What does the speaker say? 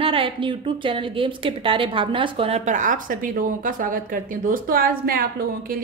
राय अपनी YouTube channel games के पिटारे भावना's corner पर आप सभी लोगों का स्वागत करती हूँ। दोस्तों, आज मैं आप लोगों के लिए